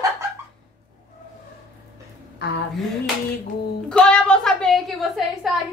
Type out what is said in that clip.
Amigo. Como é bom saber que você está aqui.